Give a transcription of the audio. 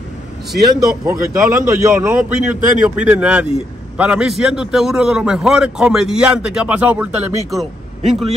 Siendo, porque estoy hablando yo, no opine usted ni opine nadie. Para mí, siendo usted uno de los mejores comediantes que ha pasado por Telemicro, incluyendo.